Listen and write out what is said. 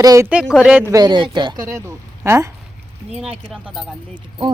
ಐತೆ, ಕೊರೆದ್ ಬೇರೆ ಐತೆ. ಕರೆದು. ಹಾಂ. ನೀನು ಹಾಕಿರೋಂಥದಾಗ ಅಲ್ಲಿ ಐತಿ.